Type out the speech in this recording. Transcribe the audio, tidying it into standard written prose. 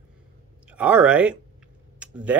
All right.